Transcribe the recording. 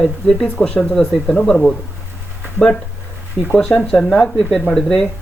It is ಕ್ವಶನ್ಸ್ಗಳ ಸಹಿತನೂ ಬರ್ಬೋದು. But ಈ question ಚೆನ್ನಾಗಿ ಪ್ರಿಪೇರ್ ಮಾಡಿದರೆ.